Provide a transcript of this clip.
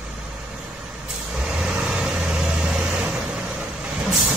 (no speech)